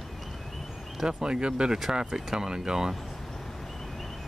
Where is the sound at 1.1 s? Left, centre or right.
Right.